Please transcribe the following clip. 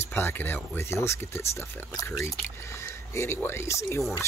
Pack it out with you. Let's get that stuff out of the creek. Anyways, you want to